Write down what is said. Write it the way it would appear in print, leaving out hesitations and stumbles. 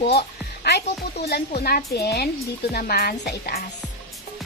Po, ay puputulan po natin dito naman sa itaas.